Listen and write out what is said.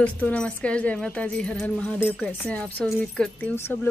दोस्तों नमस्कार, जय माता जी, हर हर महादेव। कैसे हैं आप सब? उम्मीद करती हूँ सब लोग।